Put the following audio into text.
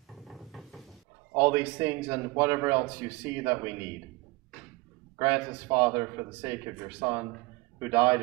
All these things and whatever else you see that we need. Grant us, Father, for the sake of your Son, who died.